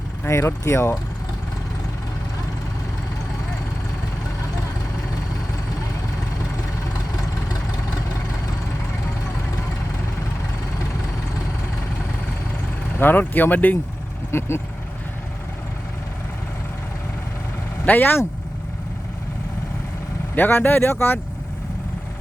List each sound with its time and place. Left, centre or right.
0.3 s speech: left
13.0 s speech: left
14.3 s speech: left
17.8 s speech: left
20.3 s speech: left